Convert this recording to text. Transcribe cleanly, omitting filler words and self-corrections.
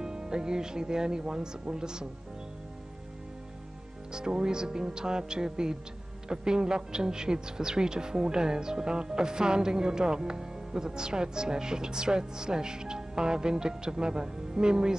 Are usually the only ones that will listen. Stories of being tied to a bed, of being locked in sheds for 3 to 4 days without, of finding your dog with its throat slashed by a vindictive mother. Memories.